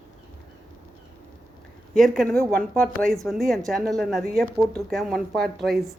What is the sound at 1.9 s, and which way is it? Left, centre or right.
Speech, centre.